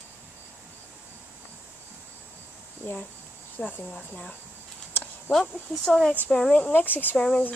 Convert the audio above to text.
Yeah, there's nothing left now. Well, you saw that experiment. Next experiment is